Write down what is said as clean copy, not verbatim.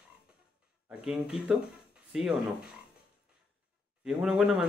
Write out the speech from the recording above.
Aquí en Quito, ¿sí o no? Si es una buena manera.